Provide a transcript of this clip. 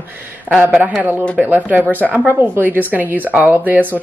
But I had a little bit left over, so I'm probably just going to use all of this, which